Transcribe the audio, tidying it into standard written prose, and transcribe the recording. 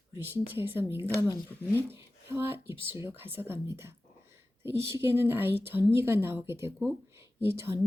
우리 신체에서 민감한 부분인 혀와 입술로 가져갑니다. 이 시기에는 아이 젖니가 나오게 되고 이